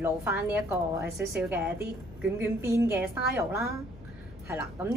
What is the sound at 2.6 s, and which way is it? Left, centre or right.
A woman's voice, centre.